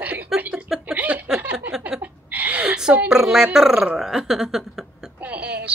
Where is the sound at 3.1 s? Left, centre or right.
Centre.